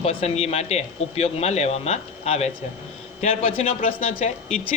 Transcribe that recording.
પસંદગી માટે ઉપયોગમાં લેવામાં આવે છે. ત્યાર પછીનો પ્રશ્ન છે, ઈચ્છિત.